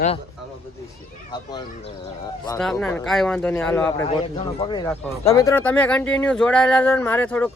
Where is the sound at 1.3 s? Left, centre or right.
Centre.